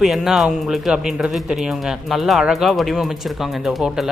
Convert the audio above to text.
என்ன அவங்களுக்கு அப்படின்றது தெரியுங்க. நல்லா அழகாக வடிவமைச்சிருக்காங்க இந்த ஹோட்டலை.